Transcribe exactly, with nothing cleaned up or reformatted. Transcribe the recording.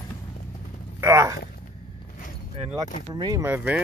Ah. And lucky for me, my van